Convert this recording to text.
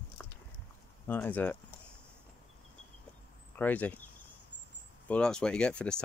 That is it. Crazy. But that's what you get for this.